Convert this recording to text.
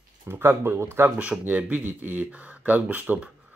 Ну как бы, вот как бы, чтобы не обидеть и как бы, чтобы.